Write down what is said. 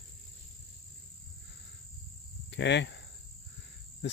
Okay, this